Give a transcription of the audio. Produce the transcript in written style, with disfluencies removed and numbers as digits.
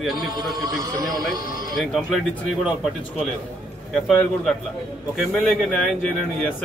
అన్ని photo clippings అన్నీ ఉన్నాయి. నేను కంప్లైంట్ ఇచ్చినవి కూడా వాళ్ళు పట్టించుకోలేదు. ఎఫ్ఐఆర్ కూడా కట్టలా. ఒక ఎమ్మెల్యేకి న్యాయం చేయలేని ఎస్ఐ.